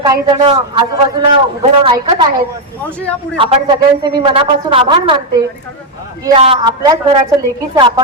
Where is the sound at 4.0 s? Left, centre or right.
Centre.